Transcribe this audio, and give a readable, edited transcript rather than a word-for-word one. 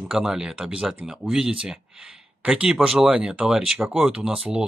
Канале это обязательно увидите. Какие пожелания, товарищ, какой вот у нас лозунг?